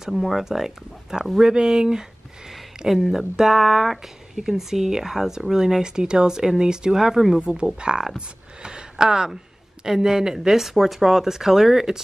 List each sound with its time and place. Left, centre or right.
0.1 s speech: centre
0.5 s speech: centre
3.1 s speech: centre
7.3 s speech: right; by 12.0 s centre